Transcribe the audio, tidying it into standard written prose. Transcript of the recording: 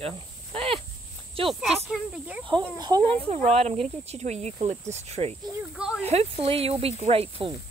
Jill, just hold on for the ride. I'm going to get you to a eucalyptus tree. Here you go. Hopefully you'll be grateful.